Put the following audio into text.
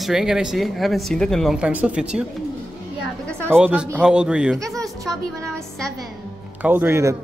Ring, can I see? I haven't seen that in a long time. Still fits you? Yeah, because I was chubby. How old were you? Because I was chubby when I was 7. How old were you that?